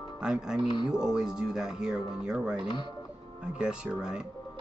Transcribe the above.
I mean, you always do that here when you're writing. I guess you're right.